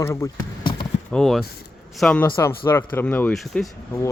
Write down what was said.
Може бути. От. Сам на сам з трактором не лишитись. Вот.